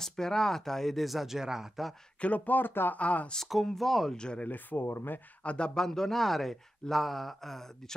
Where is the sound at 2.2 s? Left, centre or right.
Left.